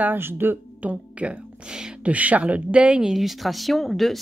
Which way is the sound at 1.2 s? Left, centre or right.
Centre.